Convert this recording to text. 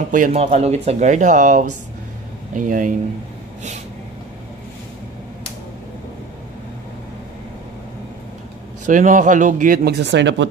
Po yan mga kalugit sa guardhouse. Ayan. So yun mga kalugit, magsastart na po.